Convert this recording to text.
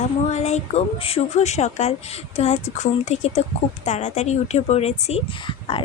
আসসালামু আলাইকুম, শুভ সকাল। তো আজ ঘুম থেকে তো খুব তাড়াতাড়ি উঠে পড়েছি। আর